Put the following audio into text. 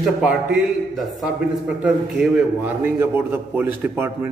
Mr. Patil, the sub inspector, gave a warning about the police department.